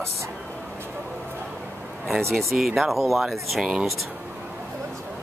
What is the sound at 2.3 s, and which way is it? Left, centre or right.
Speech, centre.